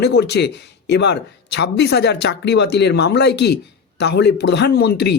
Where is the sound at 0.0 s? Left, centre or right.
Left.